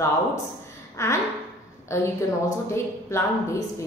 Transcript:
Sprouts, and you can also take plant-based.